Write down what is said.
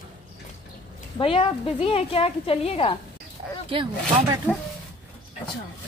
भैया आप बिजी हैं क्या कि चलिएगा? क्या हुआ? आओ बैठो। अच्छा।